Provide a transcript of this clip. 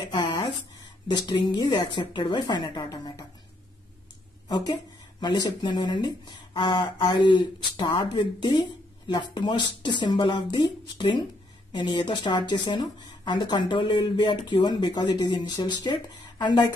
As the string is accepted by finite automata. Okay, మళ్ళీ చెప్తున్నాను వినండి. I will start with the left most symbol of the string. నేను ఏదో start చేశాను, and control will be at Q1 because it is initial state, and I